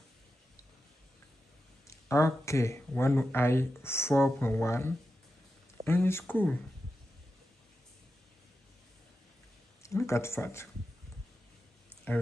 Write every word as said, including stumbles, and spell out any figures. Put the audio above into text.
Okay, One U I four point one, and it's cool. Look at that.